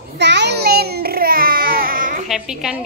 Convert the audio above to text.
Sailendra. Happy kan?